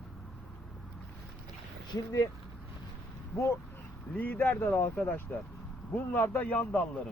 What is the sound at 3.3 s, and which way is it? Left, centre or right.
Speech, left.